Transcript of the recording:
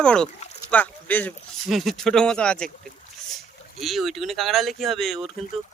বড়, বাহ, বেশ ছোট মতো আছে একটু। এই ওইটুকুনি কাঁকড়া হলে কি হবে, ওর কিন্তু।